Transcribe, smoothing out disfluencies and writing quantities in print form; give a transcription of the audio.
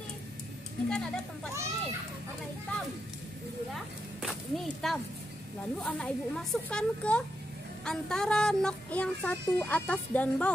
Ini kan ada tempat ini warna hitam, ya. Ini hitam. Lalu anak ibu masukkan ke antara nok yang satu atas dan bawah.